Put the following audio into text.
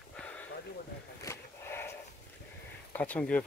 가천교회.